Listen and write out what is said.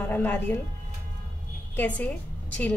हमारा नारियल कैसे छीलना।